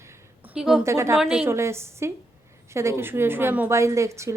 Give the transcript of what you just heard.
ঘুম থেকে ডাকতে চলে এসেছি, সে দেখি শুয়ে শুয়ে মোবাইল দেখছিল।